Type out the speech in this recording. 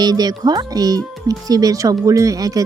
এই দেখো, এই মিক্সিবের সবগুলো এক এক।